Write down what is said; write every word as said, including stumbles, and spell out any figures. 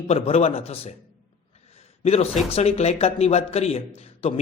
પર ભરવાના થશે. મિત્રો, શૈક્ષણિક લાયકાતની વાત કરીએ તો.